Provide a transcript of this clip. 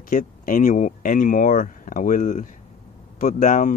It anymore. I will put down.